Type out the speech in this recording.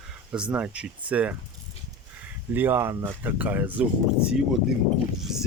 Значить, це ліана така з огурців. Один кут взяв.